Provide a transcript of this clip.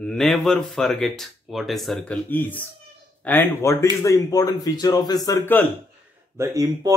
Never forget what a circle is. And what is the important feature of a circle? The important